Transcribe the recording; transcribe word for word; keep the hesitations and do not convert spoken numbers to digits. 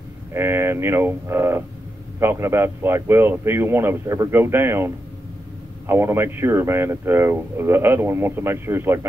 And, you know, uh, talking about, it's like, well, if either one of us ever go down, I want to make sure, man, that uh, the other one wants to make sure it's like,